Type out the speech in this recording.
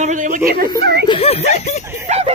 I'm like, 3.